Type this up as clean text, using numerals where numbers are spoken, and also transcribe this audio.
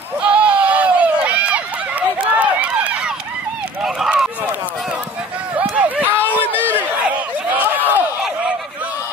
Oh, we made it!